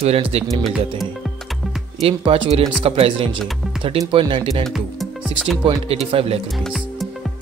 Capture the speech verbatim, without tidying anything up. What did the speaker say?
Variants देखने मिल जाते हैं। ये पांच वेरिएंट्स का प्राइस रेंज है thirteen point ninety nine to sixteen point eighty five lakh rupees.